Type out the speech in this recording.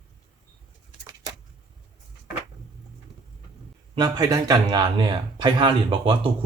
หน้าไพ่ด้านการงานเนี่ยไพ่ห้าเหรียญบอกว่าตัว